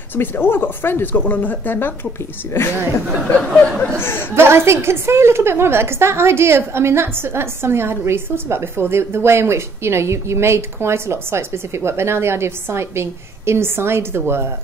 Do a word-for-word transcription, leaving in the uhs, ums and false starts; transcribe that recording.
Somebody said, oh, I've got a friend who's got one on her, their mantelpiece, you know. Right. But I think, can say a little bit more about that, because that idea of, I mean, that's that's something I hadn't really thought about before, the, the way in which, you know, you, you made quite a lot of site-specific work, but now the idea of site being inside the work.